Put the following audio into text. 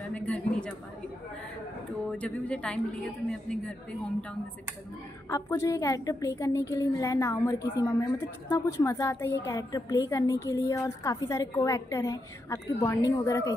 मैं घर भी नहीं जा पा रही हूँ, तो जब भी मुझे टाइम मिलेगा तो मैं अपने घर पे home town visit करूँगी। आपको जो ये कैरेक्टर प्ले करने के लिए मिला है ना उम्र की सीमा में, मतलब कितना कुछ मज़ा आता है ये कैरेक्टर प्ले करने के लिए, और काफ़ी सारे को एक्टर हैं, आपकी बॉन्डिंग वगैरह कैसी?